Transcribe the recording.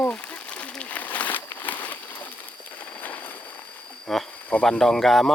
Pô ban dong ga mo.